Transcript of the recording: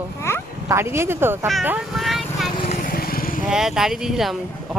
তাড়িয়ে দিয়েছে তো সাপটা? হ্যাঁ, তাড়িয়ে দিয়েছিলাম।